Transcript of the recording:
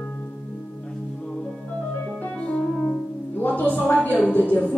Ìwọ tó sọ wá di ẹ̀rù jẹ̀jẹ̀ fún.